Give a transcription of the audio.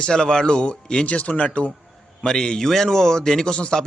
దేశాల వాళ్ళు ఏం చేస్తున్నట్టు? మరి యుఎన్ఓ దేనికోసం?